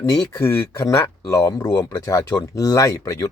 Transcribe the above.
นี้คือคณะหลอมรวมประชาชนไล่ประยุทธ์